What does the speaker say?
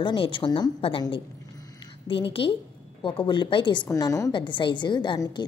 నేర్చుకుందాం పదండి. దీనికి ఒక ఉల్లిపాయ తీసుకున్నాను, పెద్ద సైజు.